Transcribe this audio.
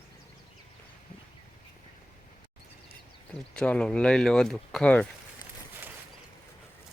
તો ચાલો લઈ લેવા દો ખડ.